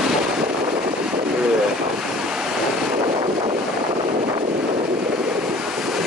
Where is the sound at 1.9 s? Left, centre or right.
Centre.